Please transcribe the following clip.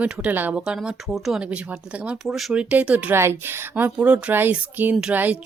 আমি ঠোঁটে লাগাবো, কারণ আমার ঠোঁটও অনেক বেশি ফাটতে থাকে। আমার পুরো শরীরটাই তো ড্রাই, আমার পুরো dry skin, dry.